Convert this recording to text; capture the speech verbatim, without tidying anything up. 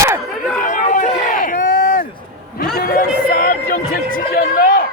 이재명 사드 정책 지지한다.